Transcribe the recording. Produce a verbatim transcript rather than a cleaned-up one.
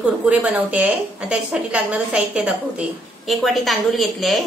कुरकुरे बनवते आहे आणि त्याच्यासाठी लागणारं साहित्य दाखवते. एक वाटी तांदूळ घेतले आहे.